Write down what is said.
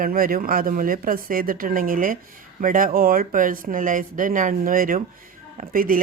വരും. അതുപോലെ പ്രസ് ചെയ്തിട്ടുണ്ടെങ്കിൽ ഇവിടെ ഓൾ പേഴ്സണലൈസ്ഡ് നണ്ണ് വരും. അപ്പോൾ ഇതിൽ.